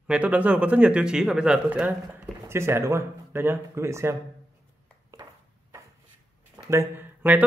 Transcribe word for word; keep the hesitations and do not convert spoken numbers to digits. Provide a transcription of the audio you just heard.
Ngày tốt đón dâu có rất nhiều tiêu chí và bây giờ tôi sẽ chia sẻ đúng không? Đây nhá, quý vị xem. Đây, ngày tốt.